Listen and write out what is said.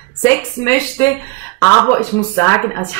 Sex möchte. Aber ich muss sagen, also ich